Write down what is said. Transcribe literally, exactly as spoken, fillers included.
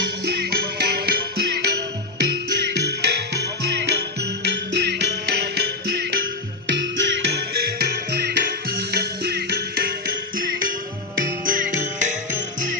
(no speech)